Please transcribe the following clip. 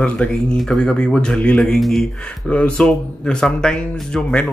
लगेंगी, कभी कभी वो झल्ली लगेंगी। सो समटाइम्स जो मेन।